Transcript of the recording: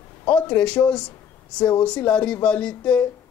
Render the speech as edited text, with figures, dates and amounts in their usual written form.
Autre chose, c'est aussi la rivalité.